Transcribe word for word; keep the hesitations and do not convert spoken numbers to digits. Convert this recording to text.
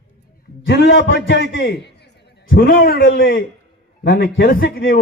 ಜಿಲ್ಲಾ ಪಂಚಾಯಿತಿ ಚುನಾವಣೆಯಲ್ಲಿ ನನ್ನ ಕೆಲಸಕ್ಕೆ ನೀವು.